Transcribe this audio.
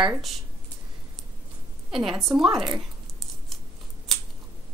And add some water.